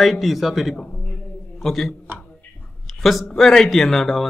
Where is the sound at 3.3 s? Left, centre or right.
Centre.